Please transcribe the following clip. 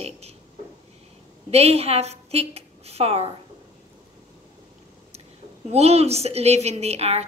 They have thick fur. Wolves live in the Arctic.